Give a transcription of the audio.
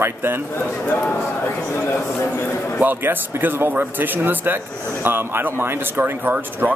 Right then. Wild Guess, because of all the repetition in this deck, I don't mind discarding cards to draw.